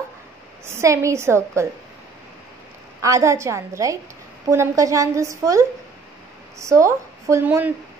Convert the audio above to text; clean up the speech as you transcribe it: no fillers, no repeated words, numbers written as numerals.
Semicircle. Aadha chand, right? Poonam ka chand is full. So full moon.